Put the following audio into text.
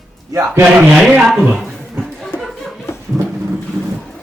Ja. Krijg jij Aqua.